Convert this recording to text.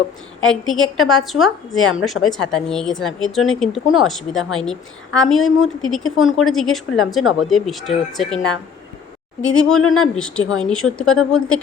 একদিকে একটা বাচুয়া যে আমরা সবাই ছাতা নিয়ে গেছিলাম, এর জন্য কিন্তু কোনো অসুবিধা হয়নি। আমি ওই মুহূর্তে দিদিকে ফোন করে জিজ্ঞেস করলাম যে নবদ্বীপে বৃষ্টি হচ্ছে কি না। দিদি বললো না, বৃষ্টি হয়নি। সত্যি কথা বলতে।